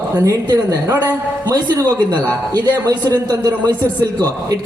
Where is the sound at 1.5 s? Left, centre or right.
Right.